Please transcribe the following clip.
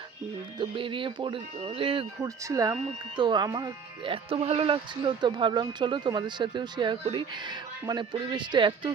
তো বেরিয়ে পড়ে ঘুরছিলাম, তো আমার এত ভালো লাগছিল, তো ভাবলাম চলো তোমাদের সাথেও শেয়ার করি। মানে পরিবেশটা এত।